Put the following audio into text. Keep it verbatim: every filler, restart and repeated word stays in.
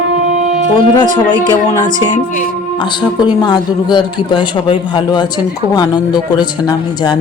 বন্ধুরা সবাই কেমন আছেন? আশা করি মা দুর্গার কৃপায় সবাই ভালো আছেন, খুব আনন্দ করেছেন আমি জানি।